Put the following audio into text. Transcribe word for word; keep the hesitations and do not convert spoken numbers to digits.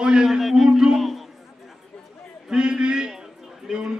Moja ni utu, pili ni.